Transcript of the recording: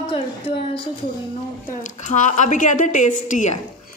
करते हो ऐसा थोड़ी ना होता है। हाँ अभी क्या था, टेस्टी है।